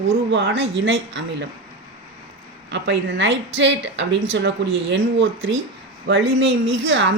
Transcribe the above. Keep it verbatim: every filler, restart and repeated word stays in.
உருவான இணை அமிலம். அப்போ இந்த நைட்ரேட் அப்படின்னு சொல்லக்கூடிய என்ஓ த்ரீ வலிமை மிகு.